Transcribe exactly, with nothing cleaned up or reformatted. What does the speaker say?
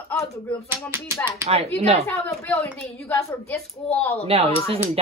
Other rooms. I'm gonna be back. All right, if you no. guys have a building thing, you guys are disqualified. No, this isn't.